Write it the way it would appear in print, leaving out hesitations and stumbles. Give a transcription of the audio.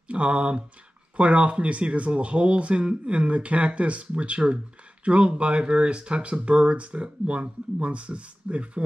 Quite often you see these little holes in the cactus, which are drilled by various types of birds that once they